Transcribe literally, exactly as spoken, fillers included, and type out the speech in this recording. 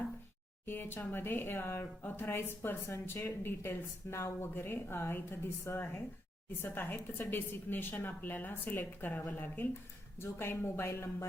की याच्यामध्ये authorised पर्सनचे details, नाव वगैरे इथं दिसत आहे दिसत आहे. त्याचं डेसिग्नेशन आपल्याला सिलेक्ट करावं लागेल. जो काही मोबाईल नंबर.